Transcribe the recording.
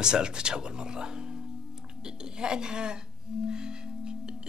سألتك أول مرة؟ لأنها.